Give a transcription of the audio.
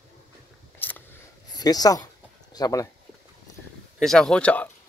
Phía sau, sau bên này, phía sau hỗ trợ.